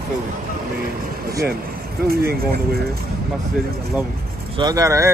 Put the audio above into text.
Philly. I mean, again, Philly ain't going nowhere. It's my city. I love them. So I gotta